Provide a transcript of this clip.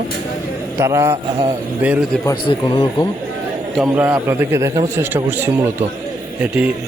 তারা বের হতে পারছে কোনো রকম। তো আমরা আপনাদেরকে দেখানোর চেষ্টা করছি মূলত এটি।